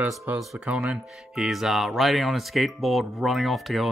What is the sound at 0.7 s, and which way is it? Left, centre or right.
Speech, centre.